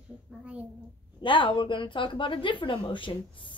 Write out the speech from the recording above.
Now we're going to talk about a different emotion.